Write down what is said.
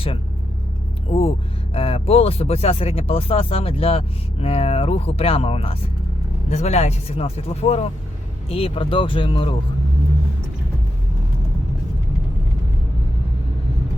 У полосу, бо ця середня полоса саме для руху прямо у нас. Дозволяючи сигнал світлофору, і продовжуємо рух.